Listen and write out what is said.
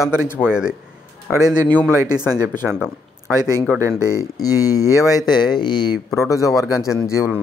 అంతరించిపోయేది. అక్కడ ఏంది న్యూమలైటిస్ అని చెప్పేసి అంటాం. అయితే ఇంకోటి ఏంటి, ఈ ఏవైతే ఈ ప్రోటోజో వర్గానికి చెందిన జీవులు.